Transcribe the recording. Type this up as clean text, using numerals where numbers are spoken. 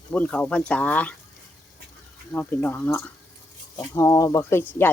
บุญเข้าพรรษา เนาะพี่น้องเนาะ ต้องห่อ บ่เคย ยา